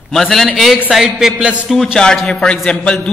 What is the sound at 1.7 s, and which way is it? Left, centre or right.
Speech, centre.